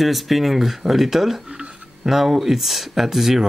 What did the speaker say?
Still spinning a little. Now it's at 0.